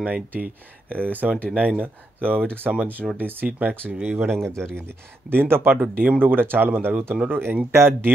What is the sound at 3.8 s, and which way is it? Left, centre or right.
Speech, centre.